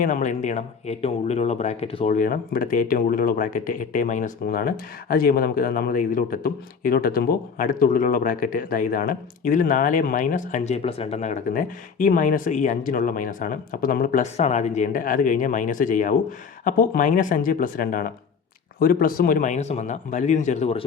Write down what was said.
നമ്മൾ എന്ത് ചെയ്യണം? ഏറ്റവും ഉള്ളിലുള്ള ബ്രാക്കറ്റ് സോൾവ് ചെയ്യണം. ഇവിടുത്തെ ഏറ്റവും ഉള്ളിലുള്ള ബ്രാക്കറ്റ് 8 മൈനസ് 3 ആണ്. അത് ചെയ്യുമ്പോൾ നമ്മൾ ഇതിലോട്ടെത്തും. ഇതിലോട്ടെത്തുമ്പോൾ അടുത്തുള്ളിലുള്ള ബ്രാക്കറ്റ് ഇതാണ്. ഇതിൽ 4 മൈനസ് 5 പ്ലസ് 2 എന്നാണ് കിടക്കുന്നത്. ഈ മൈനസ് ഈ 5-നുള്ള മൈനസാണ്. അപ്പോൾ നമ്മൾ പ്ലസ് ആണ് ആദ്യം ചെയ്യേണ്ടത്. അത് കഴിഞ്ഞാൽ മൈനസ് ചെയ്യാവൂ. അപ്പോൾ മൈനസ് 5 പ്ലസ് 2 ആണ്. ഒരു പ്ലസും ഒരു മൈനസും വന്നാൽ വലുതിൽ നിന്ന് ചെറുത് കുറച്ച്.